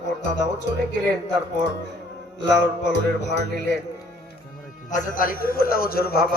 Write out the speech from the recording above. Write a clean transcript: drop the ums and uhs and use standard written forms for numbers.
দাদাও চলে গেলেন, তারপর লালন পালনের ভার নিলেন। হযরত আলী করিমুল্লাহ হুজুর বাবা।